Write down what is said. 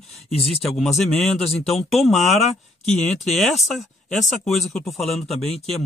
Existem algumas emendas, então tomara que entre essa coisa que eu estou falando também, que é